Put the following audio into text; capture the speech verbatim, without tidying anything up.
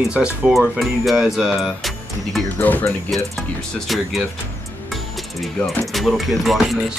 Size four, if any of you guys uh, need to get your girlfriend a gift, get your sister a gift, there you go. If the little kids watching this,